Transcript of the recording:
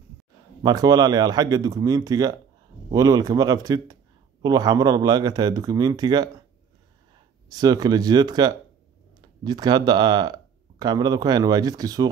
Marka walaalayaal, xagga dukumentiga walwalka ma qabtid. Dhul waxaa mar walba laga gataa dukumentiga. Sidoo kale jidadka, jidka hadda aa kaamirada ku hayno waa jidkii suuqa.